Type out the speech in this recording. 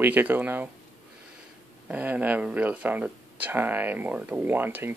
Week ago now, and I haven't really found a time or the wanting.